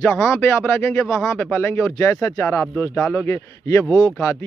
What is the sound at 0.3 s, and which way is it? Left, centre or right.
Speech, left.